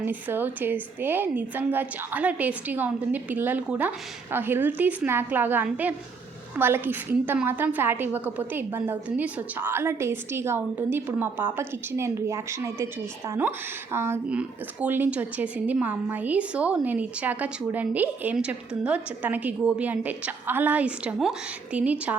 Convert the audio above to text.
Serve చేస్తే నిజంగా చాలా టేస్టీగా ఉంటుంది. పిల్లలు కూడా హెల్తీ స్నాక్ లాగా, అంటే వాళ్ళకి ఇంత మాత్రం ఫ్యాట్ ఇవ్వకపోతే ఇబ్బంది అవుతుంది. సో చాలా టేస్టీగా ఉంటుంది. ఇప్పుడు మా పాపకి ఇచ్చి నేను రియాక్షన్ అయితే చూస్తాను. స్కూల్ నుంచి వచ్చేసింది మా అమ్మాయి. సో నేను ఇచ్చాక చూడండి ఏం చెప్తుందో. తనకి గోబీ అంటే చాలా ఇష్టము. తిని చాలా.